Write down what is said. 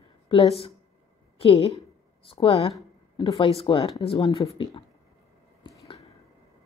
Plus k square into 5 square is 150.